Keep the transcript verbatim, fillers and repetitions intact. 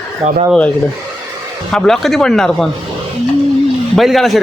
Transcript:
बाबा बघा इकडे. हा ब्लॉक कधी पडणार पण? बैलगाडा.